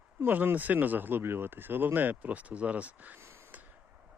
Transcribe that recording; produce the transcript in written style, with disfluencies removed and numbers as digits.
Можна не сильно заглиблюватись. Головне просто зараз.